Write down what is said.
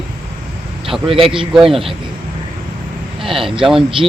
ঠাকুরের গায়ে কিছু গয়না থাকে, হ্যাঁ, যেমন।